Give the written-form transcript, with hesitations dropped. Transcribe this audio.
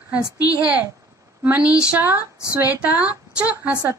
हंसती है। मनीषा श्वेता च हसतः।